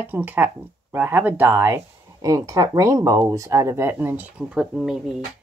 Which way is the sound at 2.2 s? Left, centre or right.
Right.